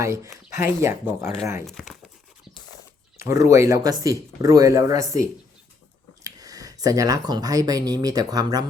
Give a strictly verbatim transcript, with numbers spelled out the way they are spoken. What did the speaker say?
ไพ่อยากบอกอะไร รวยแล้วก็สิ รวยแล้วละสิ สัญลักษณ์ของไพ่ใบนี้มีแต่ความร่ำ